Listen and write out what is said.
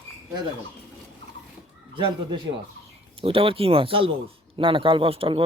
এই দেখেন, জ্যান্ত দেশি মাছ। ওইটা আবার কি মাছ? কালবাউস। না না, কালবাউস টালবাউস।